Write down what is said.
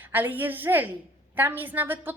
Ale jeżeli tam jest nawet pod